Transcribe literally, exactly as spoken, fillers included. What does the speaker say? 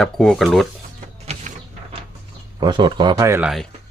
จับคู่กันรุด ขอโสดขออภัยหลาย